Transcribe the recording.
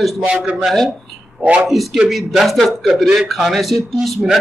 इस्तेमाल करना है और इसके भी 10-10 कतरे खाने से 30 मिनट।